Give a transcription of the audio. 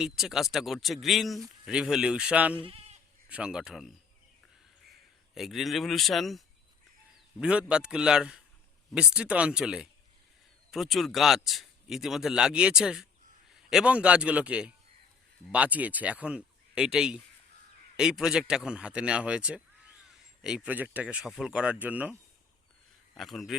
ইচ্ছে কাজটা করছে গ্রিন রিভলিউশন সংগঠন। এই গ্রিন রিভলিউশন বৃহৎ বাদকুল্লার বিস্তৃত অঞ্চলে প্রচুর গাছ ইতিমধ্যে লাগিয়েছে এবং গাছগুলোকে বাঁচিয়েছে। এখন এই প্রজেক্ট এখন হাতে নেওয়া হয়েছে। এই প্রজেক্টটাকে সফল করার জন্য এখন গ্রিন।